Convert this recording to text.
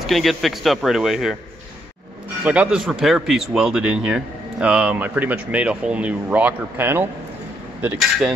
It's gonna get fixed up right away here. So I got this repair piece welded in here. I pretty much made a whole new rocker panel that extends.